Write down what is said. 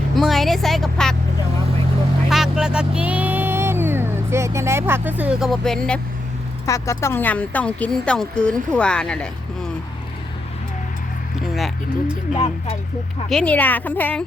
เมื่อยได้ใส่กับผัก ผักแล้วก็กิน เสียจังได๋ ผักซื่อๆก็บ่เป็นเด้ ผักก็ต้องยำต้องกินต้องกลืนคือว่านั่นแหละ นี่แหละ กินลูกชิ้น ลาบไก่คลุกผัก กินนี่ล่ะคำแพง